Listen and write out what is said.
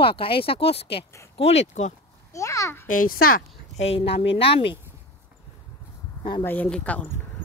Ruoka, ei saa koske. Kuulitko? Joo. Ei saa. Ei nami nami. Ba yang gikaon.